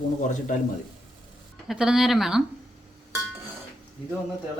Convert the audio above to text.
Spoon കുറച്ചിട്ടാലും മതി. എത്ര നേരം വേണം? ഇതൊന്ന് തിള.